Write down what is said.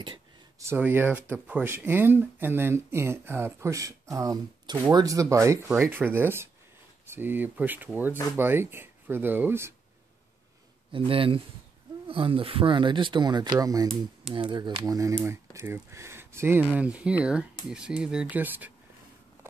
So you have to push in and then in, push towards the bike, right, for this. So you push towards the bike for those. And then on the front, I just don't want to drop my, yeah, there goes one anyway, two. See, and then here, you see they're just